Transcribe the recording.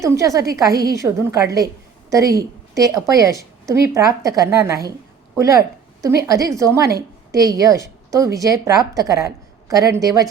तुमच्यासाठी काहीही शोधून काढले तरीही ते अपयश तुम्ही प्राप्त करणार नाही. उलट तुम्ही अधिक जोमाने ते यश, तो विजय प्राप्त कराल, कारण देवाची.